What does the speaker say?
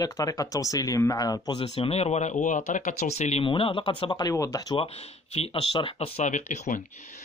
طريقة توصيلهم مع ال positionneur وطريقة توصيلهم هنا لقد سبق لي ووضحتها في الشرح السابق إخواني.